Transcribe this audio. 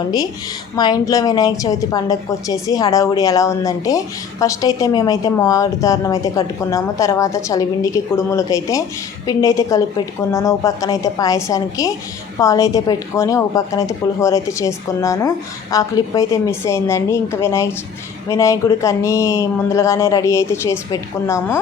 మా ఇంట్లో వినాయక చవితి పండగకు వచ్చేసి హడావుడి ఎలా ఉందంటే, ఫస్ట్ అయితే మేమైతే మామిడి తోరణం అయితే కట్టుకున్నాము. తర్వాత చలివిండికి కుడుములకైతే పిండి అయితే కలిపి పెట్టుకున్నాను. ఒక పక్కనైతే పాయసానికి పాలు అయితే పెట్టుకొని, ఒక పక్కనైతే పులిహోర అయితే చేసుకున్నాను. ఆ క్లిప్ అయితే మిస్ అయిందండి. ఇంకా వినాయకుడికి అన్నీ ముందుగానే రెడీ అయితే చేసి పెట్టుకున్నాము.